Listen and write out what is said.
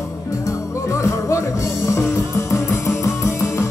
Blow that harmonica.